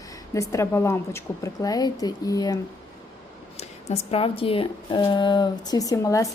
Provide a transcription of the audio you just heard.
Десь треба лампочку приклеїти. І насправді ці всі малесенькі.